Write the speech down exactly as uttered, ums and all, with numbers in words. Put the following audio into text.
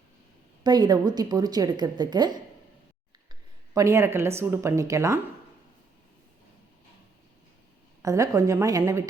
இப்போ இதை ஊற்றி பொரித்து எடுக்கிறதுக்கு பணியாரக்கல்ல சூடு பண்ணிக்கலாம். அதில் கொஞ்சமாக எண்ணெய் விட்டு.